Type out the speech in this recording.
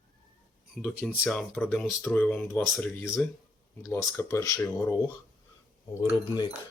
До кінця продемонструю вам два сервізи. Будь ласка, перший горох. Виробник.